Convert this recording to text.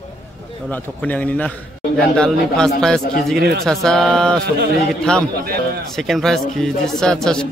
Na·tokko niangnina. Ian da·alni first prize kg 2 143. Second prize kg 1 900.